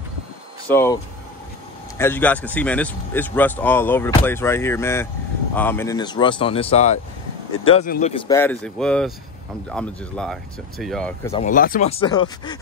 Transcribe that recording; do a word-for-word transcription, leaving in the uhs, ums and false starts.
So as you guys can see, man, it's, it's rust all over the place right here, man. Um, and then there's rust on this side. It doesn't look as bad as it was. I'm, I'm gonna just lie to, to y'all because I'm gonna lie to myself.